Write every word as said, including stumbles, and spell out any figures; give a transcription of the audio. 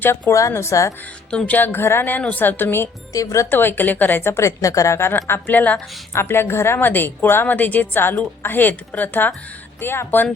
कुळानुसार, तुमच्या घराण्यानुसार तुम्ही ते व्रत वैकल्य करायचा प्रयत्न करा. कारण आपल्याला आपल्या घरामध्ये, कुळामध्ये जे चालू आहेत प्रथा, ते आपण.